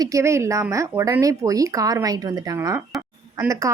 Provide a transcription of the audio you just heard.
யோசிக்கவே இல்லாமல் உடனே போய் கார் வாங்கிட்டு வந்துட்டாங்களாம். அந்த.